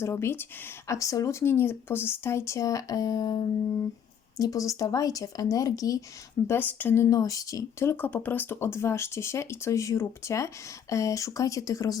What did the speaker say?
Zrobić. Absolutnie nie pozostawajcie w energii bezczynności, tylko po prostu odważcie się i coś róbcie, szukajcie tych rozwiązań.